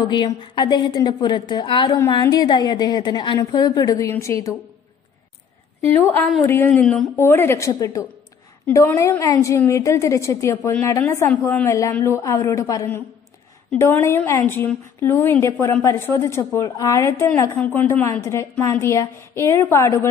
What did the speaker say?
അദ്ദേഹത്തിന്റെ പുറത്ത് ആരോ മാന്തിയതായി അദ്ദേഹത്തിന് അനുഭവപ്പെടുകയും ചെയ്തു. ലൂ ആ മുറിയിൽ നിന്നും ഓടി രക്ഷപ്പെട്ടു. ഡോണയും ആൻജിയും വീട്ടിൽ തിരിച്ചെത്തിയപ്പോൾ നടന്ന സംഭവമെല്ലാം ലൂ അവരോട് പറഞ്ഞു. ഡോണയും ആൻജിയും ലൂവിന്റെ പുറം പരിശോധിച്ചപ്പോൾ ആഴത്തിൽ നഖം കൊണ്ട് മാന്തിയ 7 പാടുകൾ.